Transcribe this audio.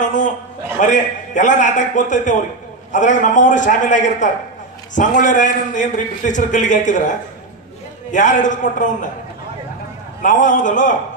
ಮರಿ ಎಲ್ಲ ನಾಟಕ ಗೊತ್ತೈತೆ ಅವ್ರಿಗೆ. ಅದ್ರಾಗ ನಮ್ಮವರು ಶಾಮೀಲಾಗಿರ್ತಾರೆ. ಸಂಗೊಳ್ಳಿ ರಾಯಣ್ಣ ಏನ್ರಿ ಬ್ರಿಟಿಷರ ಗಲ್ಲಿಗೆ ಹಾಕಿದ್ರ? ಯಾರು ಹಿಡಿದು ಕೊಟ್ರ ಅವನ್ನ? ನಾವ ಹೌದಲ್ಲೋ?